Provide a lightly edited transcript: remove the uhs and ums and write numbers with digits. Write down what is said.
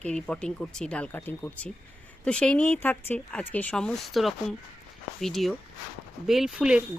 Reporting করছি, ডাল cutting করছি। তো সেই নিয়েই থাকছে আজকে সমস্ত রকম ভিডিও। বেল ফুলের।